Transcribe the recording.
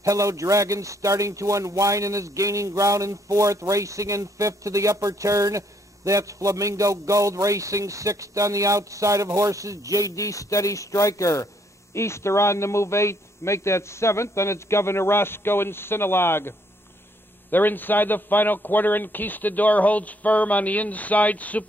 Hello Dragon starting to unwind and is gaining ground in fourth, racing in fifth to the upper turn. That's Flamingo Gold racing sixth on the outside of horses, JD Steady Striker. Easter on the move eighth, make that seventh, and it's Governor Roscoe and Sinalog. They're inside the final quarter, and Conquistador holds firm on the inside. Super.